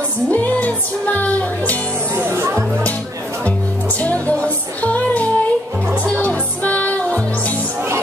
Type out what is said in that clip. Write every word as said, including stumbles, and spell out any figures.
Minutes from miles, turn those heartache to smiles.